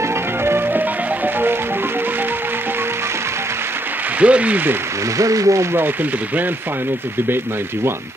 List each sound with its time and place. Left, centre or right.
0.5 s music: right
4.2 s speech: centre
5.1 s speech: right